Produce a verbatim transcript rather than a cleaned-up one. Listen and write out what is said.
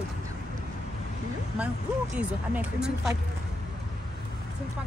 Ma, izwa amehlo two five.